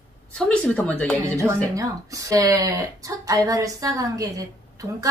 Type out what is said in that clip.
소미 씨부터 먼저 얘기 좀 해주세요. 저는요, 네, 첫 알바를 시작한 게 이제 돈가스.